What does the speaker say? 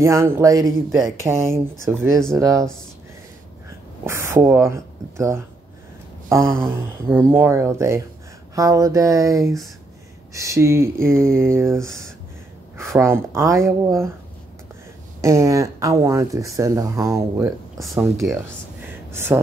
Young lady that came to visit us for the Memorial Day holidays. She is from Iowa, and I wanted to send her home with some gifts. So.